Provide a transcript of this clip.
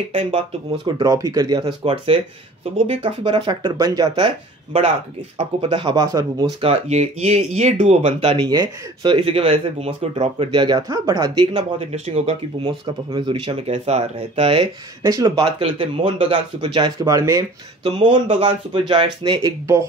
एक टाइम बाद तो बुमोस को ड्रॉप ही कर दिया था स्क्वाड से, तो वो भी काफ़ी बड़ा फैक्टर बन जाता है बड़ा, क्योंकि आपको पता है हबास और बुमोस का ये डुओ बनता नहीं है। सो इसी की वजह से बुमोस को ड्रॉप कर दिया गया था। बट हाँ, देखना बहुत इंटरेस्टिंग होगा कि बुमोस का परफॉर्मेंस उड़ीसा में कैसा रहता है। नेक्स्ट चलो बात कर लेते हैं मोहन बगान सुपर जायंट्स के बारे में। तो मोहन बगान सुपर जायंट्स ने एक